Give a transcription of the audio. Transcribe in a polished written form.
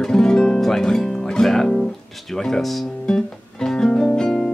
Playing like that, just do like this.